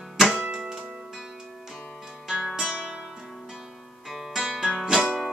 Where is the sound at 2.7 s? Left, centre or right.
Right.